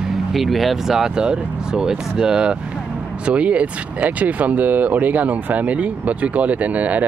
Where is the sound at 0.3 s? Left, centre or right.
Centre.